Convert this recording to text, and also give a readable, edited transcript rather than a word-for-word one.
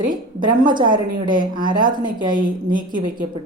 ബ്രഹ്മചാരിണിയുടെ ആരാധനയ്ക്കായി നീക്കിവയ്ക്കപ്പെട്ടു.